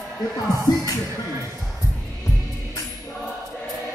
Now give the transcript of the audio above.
If I seek your face.